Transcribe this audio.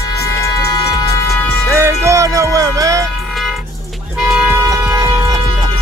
They ain't going nowhere, man.